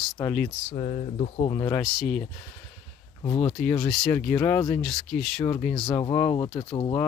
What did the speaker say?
Столица духовной России. Вот, ее же Сергий Радонежский еще организовал вот эту.